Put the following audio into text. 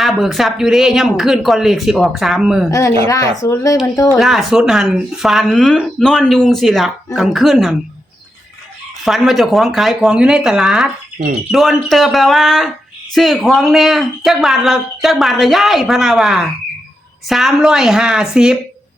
เบิกทรัพย์อยู่เด้ ยามคืนก่อนเลขสิออก 3 มื้อ เออ นี่ล่าสุดเลยมันโทร ล่าสุดหั่นฝันนอนอยู่จั่งซี้ล่ะ กลางคืนหั่น ฝันว่าเจ้าของขายของอยู่ในตลาด โดนเติบแล้วว่า ซื้อของแน่ จักบาทละ จักบาทละยาย พะนะว่า 350